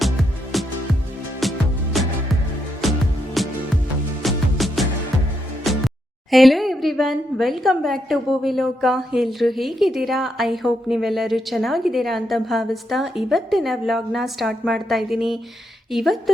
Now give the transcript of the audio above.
Hello everyone, welcome back to Bhuviloka. ಎಲ್ಲರೂ ಹೇಗಿದ್ದೀರಾ? I hope ನೀವೆಲ್ಲರೂ ಚೆನ್ನಾಗಿದ್ದೀರಾ ಅಂತ ಭಾವಿಸ್ತಾ ಇವತ್ತಿನ ವ್ಲಾಗ್ನ ಸ್ಟಾರ್ಟ್ ಮಾಡ್ತಾ ಇದ್ದೀನಿ. ಇವತ್ತು.